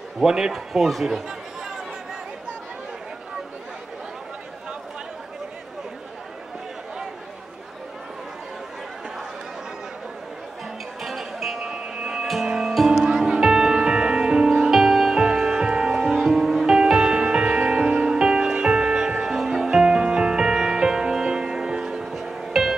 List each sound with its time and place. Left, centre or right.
0.2 s speech: centre
11.0 s music: centre
11.7 s printer: centre
12.3 s music: centre